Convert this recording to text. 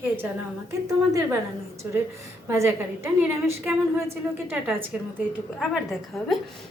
খেয়ে জানাও আমাকে তোমাদের বানানো এঁচোড়ের ভাজা কারিটা নিরামিষ কেমন হয়েছিল। কি টাটা, আজকের মতো এইটুকু, আবার দেখা হবে।